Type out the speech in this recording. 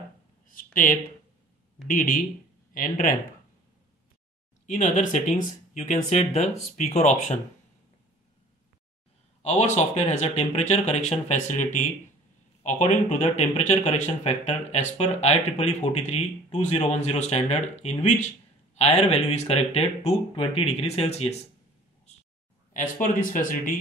step, DD and ramp. In other settings, you can set the speaker option. Our software has a temperature correction facility according to the temperature correction factor as per IEEE 43-2010 standard, in which IR value is corrected to 20 degrees Celsius. As per this facility,